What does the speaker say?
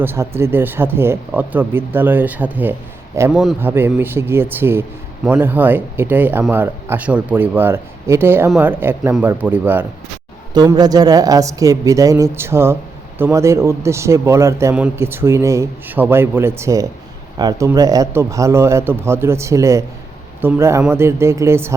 ছাত্রীদের সাথে, অত্র বিদ্যালয়ের সাথে এমনভাবে মিশে গিয়েছি, মনে হয় এটাই আমার আসল পরিবার, এটাই আমার এক নাম্বার পরিবার। তোমরা যারা আজকে বিদায় নিচ্ছ, তোমাদের উদ্দেশ্যে বলার তেমন কিছুই নেই, সবাই বলেছে। আর তোমরা এত ভালো, এত ভদ্র ছিলে, তোমরা আমাদের দেখলে।